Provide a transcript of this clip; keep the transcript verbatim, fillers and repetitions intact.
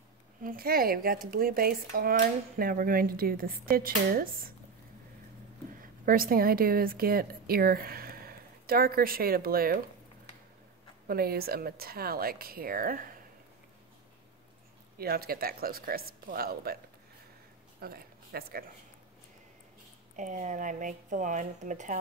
Okay, we've got the blue base on. Now we're going to do the stitches. First thing I do is get your darker shade of blue. I'm gonna use a metallic here. You don't have to get that close, Chris. Pull out a little bit. Okay, that's good. And I make the line with the metallic.